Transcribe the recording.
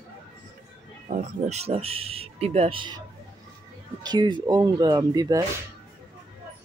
Arkadaşlar biber. 210 gram biber.